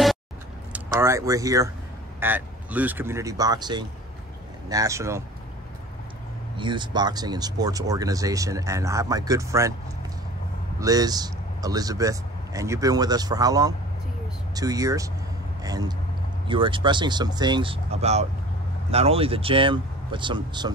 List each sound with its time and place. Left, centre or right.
0.7 s speech: centre
6.5 s speech: centre
10.8 s speech: centre